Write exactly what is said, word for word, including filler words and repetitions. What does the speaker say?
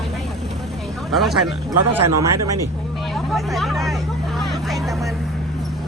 เราต้องใส่เราต้องใส่หน่อไม้ด้วยไหมนี่ ไม่ใส่ก็ได้ใส่แต่มัน